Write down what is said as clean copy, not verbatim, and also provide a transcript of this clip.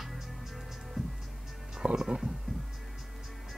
Hold on.